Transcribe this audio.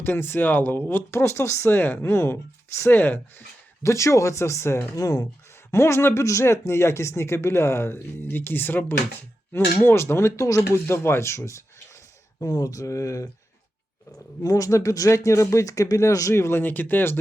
Потенціалу. От просто все. Ну, все. До чого це все? Ну, можна бюджетні якісні кабеля якісь робити. Ну, можна, вони теж будуть давати щось. От, можна бюджетні робити кабеля живлення, які теж.